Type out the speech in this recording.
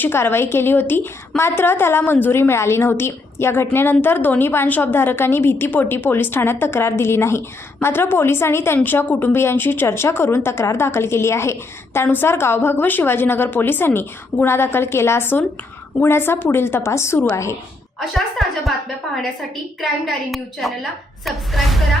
कारवाई केली होती, मात्र त्याला मंजुरी मिळाली नव्हती. या घटनेनंतर दोन्ही पानशॉपधारकांनी भीतीपोटी पोलीस ठाण्यात तक्रार दिली नाही. मात्र पोलिसांनी त्यांच्या कुटुंबियांशी चर्चा करून तक्रार दाखल केली आहे. त्यानुसार गावभाग व शिवाजीनगर पोलिसांनी गुन्हा दाखल केला असून गुन्ह्याचा पुढील तपास सुरू आहे. अशाच ताज्या बातम्या पाहण्यासाठी crime diary news चॅनलला सबस्क्राईब करा.